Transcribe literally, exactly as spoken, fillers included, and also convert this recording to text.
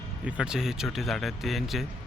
इकडचे हे छोटे झाड आहेत ते यांचे.